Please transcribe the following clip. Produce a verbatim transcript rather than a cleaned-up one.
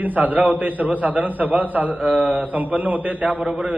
साजरा होतोय, सर्वसाधारण सभा सा- अ, संपन्न होते. त्याबरोबर.